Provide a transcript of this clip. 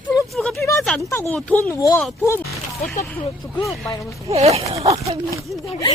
Proof가 필요하지 않다고. 돈 워, 돈. Waterproof good 막 이러면서. 진짜.